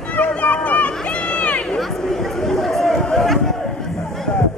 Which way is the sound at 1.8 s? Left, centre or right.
Centre.